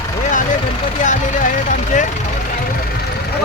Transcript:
हे आले गणपती आलेले आहेत आमचे.